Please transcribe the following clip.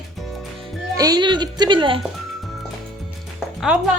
Eylül gitti bile. Abla.